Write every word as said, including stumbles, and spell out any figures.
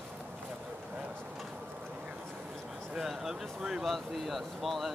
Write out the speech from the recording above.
Yeah, I'm just worried about the uh, small end.